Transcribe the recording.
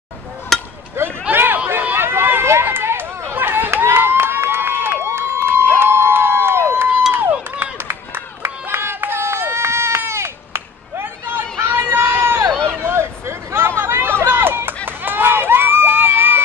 Way to go, Tyler! All the way, City. Go, go, go!